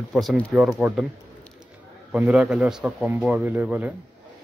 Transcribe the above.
100% pure cotton, 15 colours का combo available है।